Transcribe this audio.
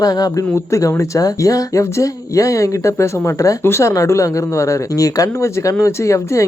அப்படின்னு உத்து கவனிச்சா, ஏன் எஃப்ஜே ஏன் என்கிட்ட பேச மாட்டேற? துஷார் நடுவுல அங்கிருந்து வராரு. இங்க கண்ணு வச்சு கண்ணு வச்சு எஃப்ஜே.